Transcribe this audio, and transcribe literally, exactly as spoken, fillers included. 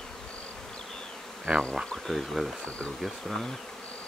Evo ovako to izgleda sa druge strane.